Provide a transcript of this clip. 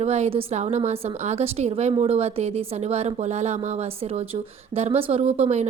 25 శ్రావణ మాసం ఆగస్టు 23వ తేదీ శనివారం పొలాల అమావాస్య రోజు ధర్మస్వరూపమైన.